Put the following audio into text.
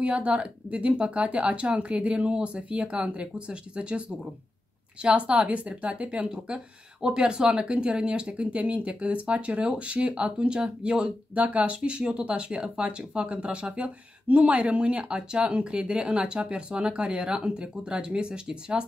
Ea, dar din păcate acea încredere nu o să fie ca în trecut, să știți acest lucru. Și asta aveți dreptate, pentru că o persoană când te rănește, când te minte, când îți face rău și atunci eu, dacă aș fi și eu tot aș fi, fac într-așa fel, nu mai rămâne acea încredere în acea persoană care era în trecut, dragii mei, să știți. Și asta